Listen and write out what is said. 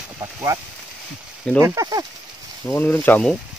Obat kuat. Minum. Nuhun minum jamu.